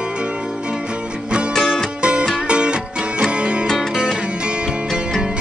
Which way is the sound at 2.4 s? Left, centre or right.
Right.